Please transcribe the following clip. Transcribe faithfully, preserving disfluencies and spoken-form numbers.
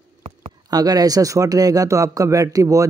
अगर ऐसा शॉर्ट रहेगा तो आपका बैटरी बहुत।